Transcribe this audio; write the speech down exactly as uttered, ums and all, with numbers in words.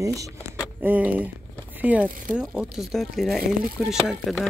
E, fiyatı otuz dört lira elli kuruş arkadaşlar.